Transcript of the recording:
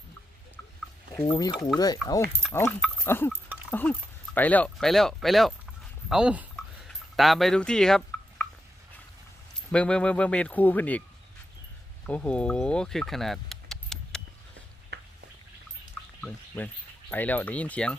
ขู่มีขู่ด้วย เอาเอาเอาเอาไปแล้ว ไปแล้ว ไปแล้ว เอา ตามไปทุกที่ครับ เบิ่งเบิ่งเบิ่งเบิ่งเม็ดคู่เพิ่นอีก โอ้โห คือขนาด เบิ่งเบิ่งไปแล้วได้ยินเสียง